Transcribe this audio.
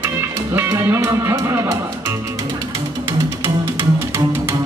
Christian Jung am Kontrabass.